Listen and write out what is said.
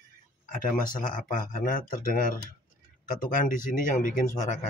Ada masalah apa? Karena terdengar ketukan di sini yang bikin suara.